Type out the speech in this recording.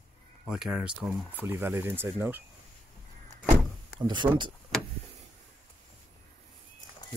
All cars come fully valeted inside and out. On the front,